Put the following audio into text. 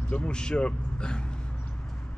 Тому що.